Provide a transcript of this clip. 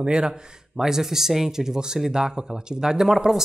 Maneira mais eficiente de você lidar com aquela atividade. Demora para você.